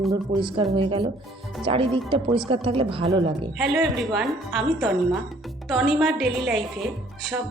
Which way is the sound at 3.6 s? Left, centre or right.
Centre.